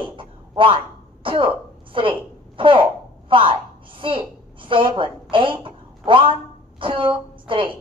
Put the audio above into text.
1, 2, 3, 4, 5, 6, 7, 8, 1, 2, 3.